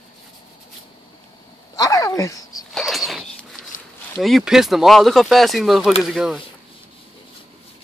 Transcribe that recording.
Ah! Man, you pissed them off. Look how fast these motherfuckers are going.